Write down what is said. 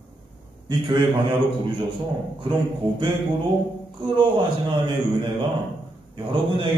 이 교회 광야로 부르셔서 그런 고백으로 끌어가신 하나님의 은혜가 여러분에게.